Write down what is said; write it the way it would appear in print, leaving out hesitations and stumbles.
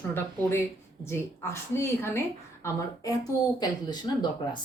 প্রশ্নটা পড়ে যে আসলে এখানে আমার এত ক্যালকুলেশনের দরকার আছে।